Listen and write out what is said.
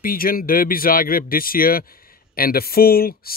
Pigeon Derby Zagreb this year, and the full